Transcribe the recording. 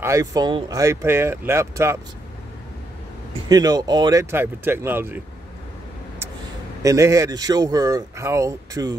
iPhone, iPad, laptops, you know, all that type of technology. And they had to show her how to